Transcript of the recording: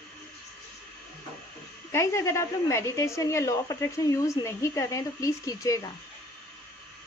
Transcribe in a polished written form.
Guys, अगर आप लोग मेडिटेशन या law of attraction use नहीं कर रहे हैं तो प्लीज़ कीजिएगा।